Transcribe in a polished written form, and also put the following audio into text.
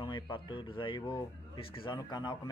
Aí pra todos aí, vou pesquisar no canal como